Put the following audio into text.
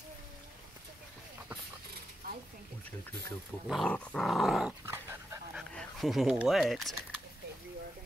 What?